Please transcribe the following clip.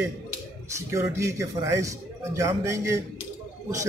Security के फ़राइज़ अंजाम देंगे। उससे।